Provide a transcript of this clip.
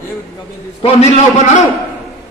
పో, నీళ్ళు పో, నడు.